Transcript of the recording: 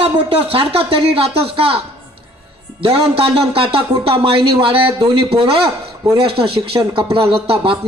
मोठं सारखा तरी राहतस का? दळण कांडण काटा कुटा मायणी वाड्या दोन्ही पोरं, पोऱ्यासनं शिक्षण, कपडा लत्ता बाप.